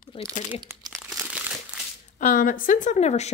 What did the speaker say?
Really pretty. Since I've never